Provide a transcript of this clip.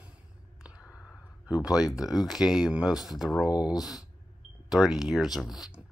Who played the Uke in most of the roles. 30 years of